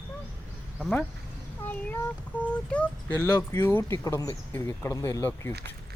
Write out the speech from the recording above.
అమ్మా, yellow cute ఇక్కడ ఉంది, ఇది ఇక్కడ ఉంది ఎల్లో క్యూట్.